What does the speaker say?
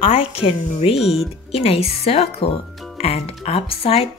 I can read in a circle and upside